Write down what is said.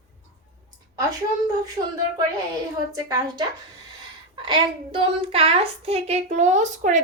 অসম্ভব সুন্দর করে এই হচ্ছে কাজটা, একদম কাছ থেকে ক্লোজ করে।